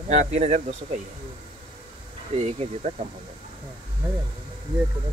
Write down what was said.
हाँ, 3200 का ही है। ये एक ही जीता कम हो गया। हाँ, नहीं, ये।